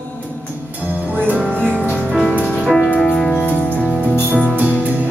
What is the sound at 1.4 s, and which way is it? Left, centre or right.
Music, left.